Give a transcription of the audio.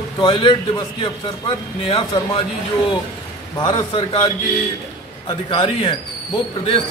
Toilet दिवस के अवसर पर नेहा शर्मा जी जो भारत सरकार की अधिकारी हैं, वो प्रदेश।